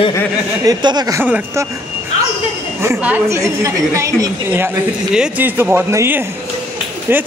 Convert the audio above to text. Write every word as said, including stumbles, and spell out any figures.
इतना सा काम लगता। ये चीज़ तो बहुत नहीं है ये।